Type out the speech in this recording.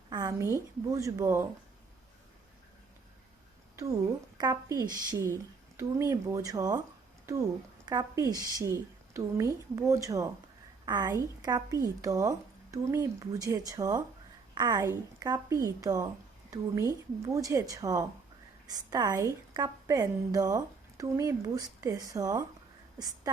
আমি বুঝব। Tu capisci, তুমি বোঝো। Tu capisci, তুমি বোঝো। Hai capito, তুমি বুঝেছ। Hai capito, তুমি বুঝেছ। Stai capendo, তুমি বুঝতেছ।